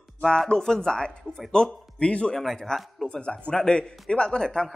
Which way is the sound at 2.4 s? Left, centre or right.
Centre.